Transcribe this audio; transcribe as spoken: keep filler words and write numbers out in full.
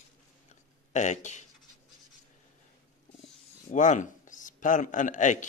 Egg. One sperm and egg.